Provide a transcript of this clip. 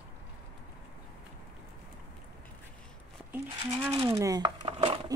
این همونه.